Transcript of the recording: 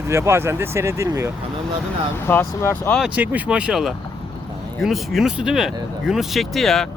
Bazen de seyredilmiyor. Kanalın adı ne abi? Kasım Ersoy. Aa, çekmiş maşallah. Yunus'tu değil mi? Evet abi. Yunus çekti ya.